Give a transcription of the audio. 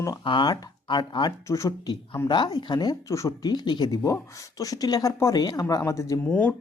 8 8 8 64, আমরা এখানে 64 লিখে দিব। 64 লেখার পরে আমরা আমাদের যে মোট